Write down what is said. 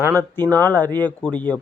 ஞானத்தினால் அறியக்கூடிய.